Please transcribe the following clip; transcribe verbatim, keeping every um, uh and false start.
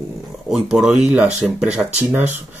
Hoy por hoy las empresas chinas